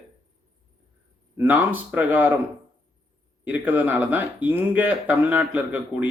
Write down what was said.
Norms பிரகாரம் இருக்கிறதுனால தான் இங்கே தமிழ்நாட்டில் இருக்கக்கூடிய.